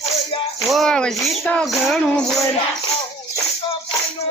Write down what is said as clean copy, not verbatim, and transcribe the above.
વહુજી તો ઘણું બોલ્યા.